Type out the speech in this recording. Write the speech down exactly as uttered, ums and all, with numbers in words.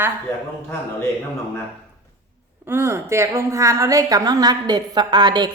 อยากลงท่านเอาเลขน้ำนองนัด อืมแจกลงทานเอาเลขกับน้องนักเด็กอ่าเด็ก